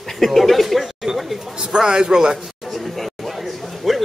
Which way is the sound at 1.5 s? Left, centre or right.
Right.